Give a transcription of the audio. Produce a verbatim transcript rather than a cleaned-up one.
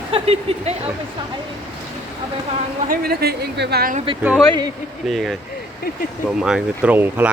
ให้เอาไปใช้ เอาไปวางไว้ไม่ได้เองไปวางแล้วไปโกย นี่ไง ความหมายคือตรงพลัง